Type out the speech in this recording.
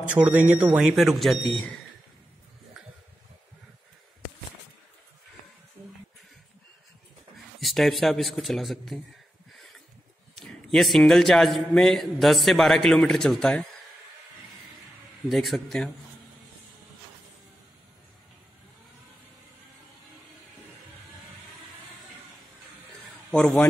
छोड़ देंगे तो वहीं पे रुक जाती है। इस टाइप से आप इसको चला सकते हैं। ये सिंगल चार्ज में 10 से 12 किलोमीटर चलता है, देख सकते हैं आप। और 1